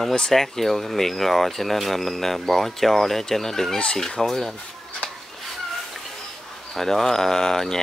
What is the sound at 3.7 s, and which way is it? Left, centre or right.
Speech, centre.